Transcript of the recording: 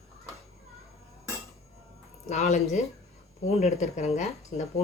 4-5 பூண்டு எடுத்துருக்குறேங்க. இந்த பூண்டு.